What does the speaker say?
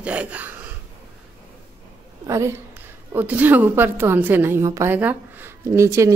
जाएगा। अरे उतने ऊपर तो हमसे नहीं हो पाएगा, नीचे।